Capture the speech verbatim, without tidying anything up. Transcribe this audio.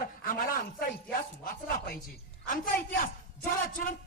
आम्हाला आमचा इतिहास वाचला पाहिजे. आमचा इतिहास ज्वाला ज्वलंत.